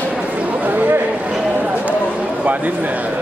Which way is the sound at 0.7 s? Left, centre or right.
Right.